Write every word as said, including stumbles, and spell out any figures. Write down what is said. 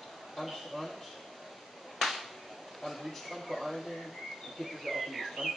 Am Strand, am Südstrand vor allen Dingen, gibt es ja auch diese Strand.